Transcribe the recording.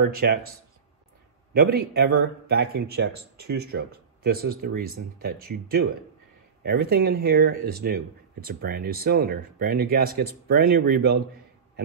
Checks. Nobody ever vacuum checks two strokes. This is the reason that you do it. Everything in here is new. It's a brand new cylinder, brand new gaskets, brand new rebuild. And